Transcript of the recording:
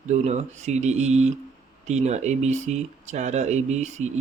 2 CDE, 3 ABC, 4 ABCE.